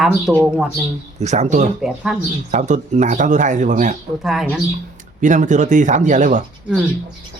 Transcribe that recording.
ามตัวงวดหนึ่ง ถืกสามตัว 8,000 สามตัวหน้าสามตัวท้ายสิบ่แม่ ตัวท้ายมัน ปีนั้นมันถือลอตเตอรี่สามเที่ยเลยบ่ อืม